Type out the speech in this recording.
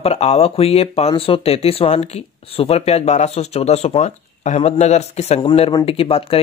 पर आवक हुई है 533 वाहन की। सुपर प्याज 1200 से 1405। अहमदनगर की संगमनेर मंडी की बात करें।